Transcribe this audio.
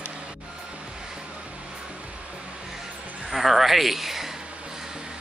Alrighty.